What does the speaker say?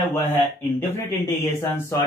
वह है indefinite integration.